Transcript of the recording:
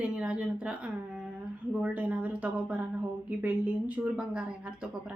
ರಾಜನ ಹತ್ರ ಗೋಲ್ಡ್ ಏನಾದರೂ ತೊಗೊಬರೋಣ ಹೋಗಿ, ಬೆಳ್ಳಿ ಒಂಚೂರು ಬಂಗಾರ ಏನಾದ್ರು ತೊಗೊಬರೋಣ.